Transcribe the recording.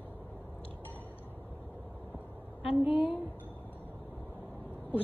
Ăn đi.